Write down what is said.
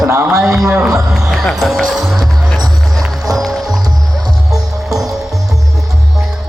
પણ આમાં.